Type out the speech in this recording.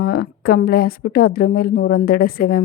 ಕಂಬಳಿ ಹಾಸ್ಬಿಟ್ಟು ಅದ್ರ ಮೇಲೆ 101 ಎಡೆ ಸೇವೆ.